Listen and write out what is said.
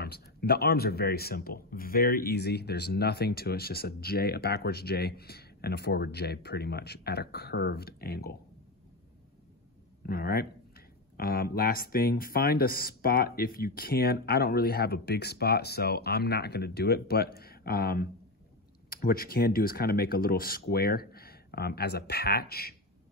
The arms are very simple, very easy. There's nothing to it. It's just a J, a backwards J, and a forward J pretty much at a curved angle. All right. Last thing, find a spot if you can. I don't really have a big spot, so I'm not gonna do it, but what you can do is kind of make a little square as a patch.